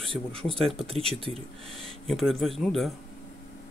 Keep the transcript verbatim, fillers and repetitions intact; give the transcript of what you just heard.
Всего лишь. Он ставит по три-четыре. И он два, ну да.